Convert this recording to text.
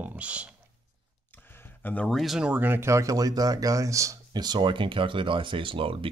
Ohms. And the reason we're going to calculate that, guys, is so I can calculate iPhase load.